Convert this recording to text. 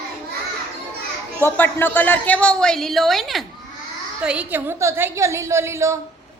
પોપટનો colour કેવો હોય? લીલો હોય ને? તો એ કે હું તો થઈ ગયો લીલો લીલો.